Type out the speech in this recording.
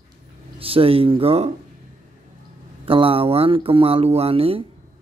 Sehingga kelawan kemaluane.